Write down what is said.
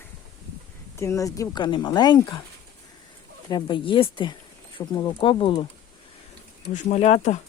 Ти в нас дівка не маленька. Треба їсти, щоб молоко було. Бо ж малята.